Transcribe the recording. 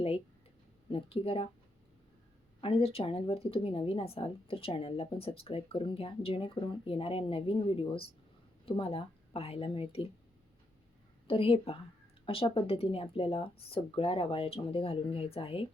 Like नक्की करा आणि जर चॅनलवरती तुम्ही नवीन असाल तर चॅनलला पण सबस्क्राईब करून घ्या, जेणेकरून येणाऱ्या नवीन व्हिडिओज तुम्हाला पाहायला मिळतील. तर हे पहा, अशा पद्धतीने आपल्याला सगळा रवा याच्यामध्ये घालून घ्यायचा आहे.